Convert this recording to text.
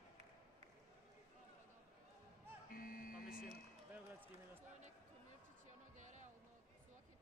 Pa dobro. Pa mislim, Beogradski minus. To je nekako Mirčić je ono gde je realno su okej.